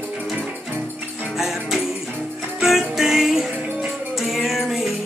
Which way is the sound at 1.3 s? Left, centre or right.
Centre.